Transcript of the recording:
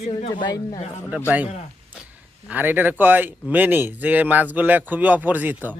ওটা বাইম। আর এটা কয় মেনি, যে মাছগুলো খুবই অপরিচিত।